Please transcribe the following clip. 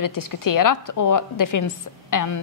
Diskuterat och det finns en